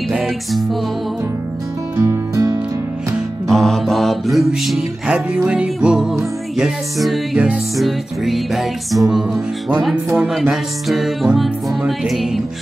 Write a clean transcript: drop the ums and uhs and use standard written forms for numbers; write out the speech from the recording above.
Bags full. Baa, baa, blue sheep, have you any wool? Yes, sir, yes, sir, 3 bags full. One for my master, one for my dame.